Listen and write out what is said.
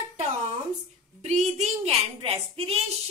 Terms breathing and respiration.